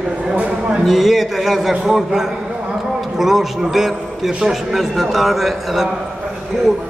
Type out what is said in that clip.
Një jetë e jashtëzakonshme, të punosh në det, të jetosh mes detarëve edhe ku.